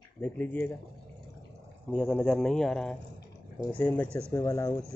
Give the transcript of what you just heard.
देख लीजिएगा, मुझे तो नज़र नहीं आ रहा है, वैसे ही मैं चश्मे वाला हूँ।